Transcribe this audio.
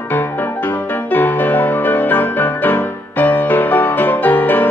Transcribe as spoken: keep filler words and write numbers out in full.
(no speech)